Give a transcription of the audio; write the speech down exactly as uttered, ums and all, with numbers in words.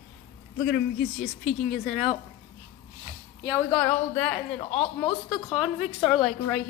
Look at him, he's just peeking his head out. Yeah, we got all that, and then all most of the convicts are like right here.